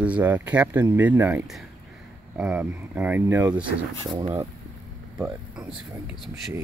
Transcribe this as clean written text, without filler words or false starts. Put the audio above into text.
This is Captain Midnight. And I know this isn't showing up, but let's see if I can get some shade.